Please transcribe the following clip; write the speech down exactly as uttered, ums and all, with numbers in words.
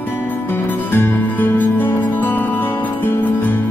(no speech)